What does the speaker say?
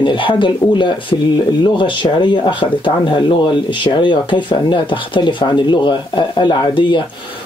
الحاجة الأولى في اللغة الشعرية أخذت عنها اللغة الشعرية وكيف أنها تختلف عن اللغة العادية.